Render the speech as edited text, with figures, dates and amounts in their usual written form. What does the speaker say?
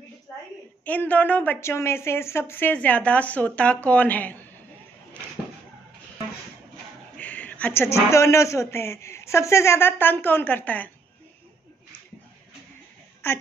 इन दोनों बच्चों में से सबसे ज़्यादा सोता कौन है? अच्छा जी, दोनों सोते हैं। सबसे ज़्यादा तंग कौन करता है?